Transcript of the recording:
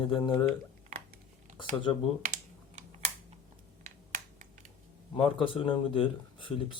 Nedenleri kısaca bu. Markası önemli değil. Philips.